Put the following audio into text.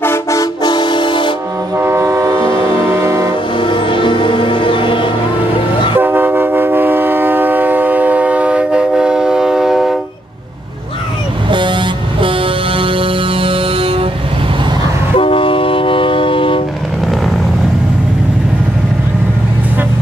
(no speech)